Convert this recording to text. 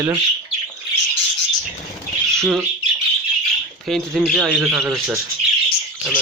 Şu painted'imizi ayırdık arkadaşlar. Hemen.